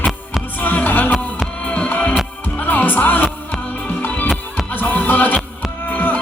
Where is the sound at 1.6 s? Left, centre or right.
Left.